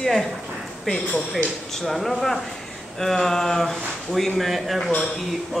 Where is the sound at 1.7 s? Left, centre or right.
Centre.